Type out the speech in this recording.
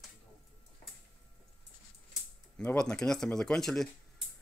Ну вот, наконец-то мы закончили.